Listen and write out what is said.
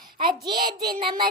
ಅಜ್ಜಿ ಅಜ್ಜಿ, ನಮ್ಮ.